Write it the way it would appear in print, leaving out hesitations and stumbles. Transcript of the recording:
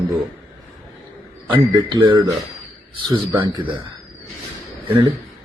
ಒಂದು undeclared Swiss bank ಇದೆ. ಏನ್ ಹೇಳಿ?